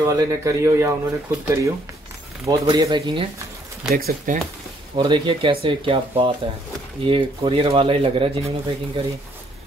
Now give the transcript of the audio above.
वाले ने करी हो या उन्होंने खुद करी हो। बहुत बढ़िया पैकिंग है, देख सकते हैं। और देखिए कैसे, क्या बात है, ये कोरियर वाला ही लग रहा है जिन्होंने पैकिंग करी।